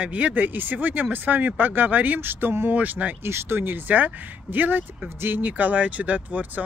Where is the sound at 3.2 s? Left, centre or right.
Right.